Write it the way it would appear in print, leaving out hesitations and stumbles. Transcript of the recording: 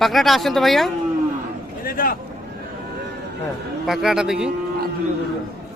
পাকড়াটা আসেন তো ভাইয়া। হ্যাঁ, পাকড়াটা দেখি।